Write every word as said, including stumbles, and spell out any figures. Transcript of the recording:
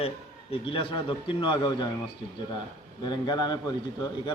এই ঘিলাছড়া দক্ষিণ নোয়াগাঁও জামে মসজিদ, যেটা বেরেঙ্গা নামে পরিচিত, এখানে।